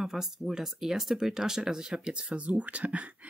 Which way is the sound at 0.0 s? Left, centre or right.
Centre.